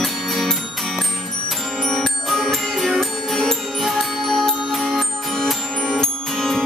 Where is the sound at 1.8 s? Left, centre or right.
Centre.